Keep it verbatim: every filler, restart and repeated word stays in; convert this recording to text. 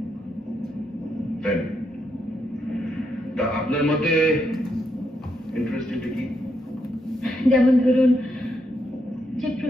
তাই না? তা আপনার মতে ইন্টারেস্টিংটা কি? যেমন ধরুন যে।